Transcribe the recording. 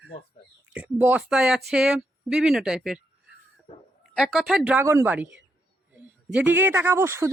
বস্তায় আছে, বিভিন্ন টাইপের। এক কথায় ড্রাগন বাড়ি, যেদিকেই তাকাবো শুধু।